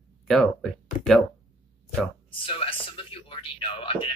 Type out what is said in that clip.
Go. Go. Go. So, as some of you already know, I've done a